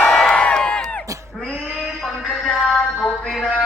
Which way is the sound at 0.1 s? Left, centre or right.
Centre.